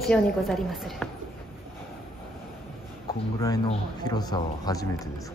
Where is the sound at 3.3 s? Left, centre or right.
Centre.